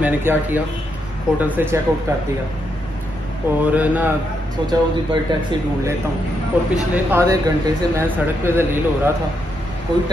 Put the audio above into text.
मैंने क्या किया, होटल से चेकआउट कर दिया और ना सोचा वो जी बाई टैक्सी ढूंढ लेता हूँ। और पिछले आधे घंटे से मैं सड़क पे जलील हो रहा था, कोई।